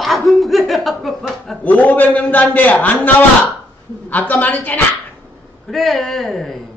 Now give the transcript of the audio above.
막 흥분해갖고. 500명도 안 돼. 안 나와. 아까 말했잖아. 그래.